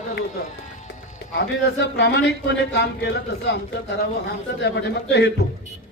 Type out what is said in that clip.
होतं. आम्ही जसं प्रामाणिकपणे काम केलं तसं आमचं करावं, हा आमचा त्या पाठीमागचा हेतू.